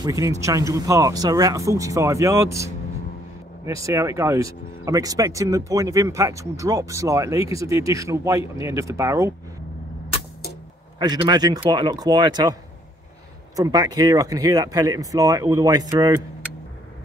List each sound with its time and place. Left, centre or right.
0.0 s speech: centre
11.0 s speech: centre
13.6 s speech: centre